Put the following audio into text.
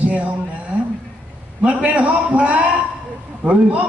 ใช่ห้องน้ำมันเป็นห้องพระ เฮ้ย ห้อง